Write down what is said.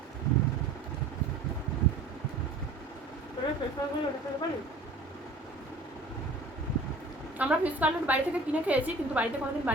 আমরা fish cutlet বাইরে থেকে কিনে খেয়েছি, কিন্তু বাড়িতে কোনোদিন।